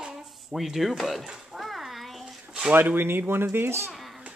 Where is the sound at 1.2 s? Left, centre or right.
Centre.